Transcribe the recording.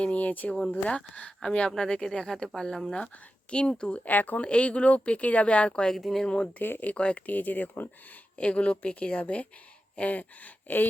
নিয়েছে বন্ধুরা, আমি আপনাদেরকে দেখাতে পারলাম না, কিন্তু এখন এইগুলোও পেকে যাবে আর কয়েকদিনের মধ্যে। এই কয়েকটি, এই যে দেখুন, এগুলো পেকে যাবে। হ্যাঁ, এই।